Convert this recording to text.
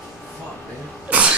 Fuck, man.